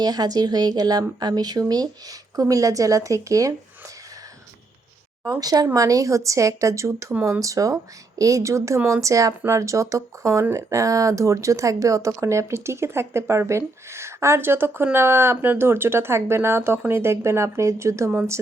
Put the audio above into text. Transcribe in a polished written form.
হাজির হয়ে গেলাম আমি সুমি, কুমিল্লা জেলা থেকে। সংসার মানেই হচ্ছে একটা যুদ্ধ মঞ্চ। এই যুদ্ধ মঞ্চে আপনার যতক্ষণ ধৈর্য থাকবে অতক্ষণে আপনি টিকে থাকতে পারবেন। আর যতক্ষণ না আপনার ধৈর্যটা থাকবে না তখনই দেখবেন আপনি যুদ্ধ মঞ্চে।